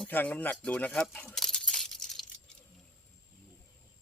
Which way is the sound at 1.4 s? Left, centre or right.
Centre.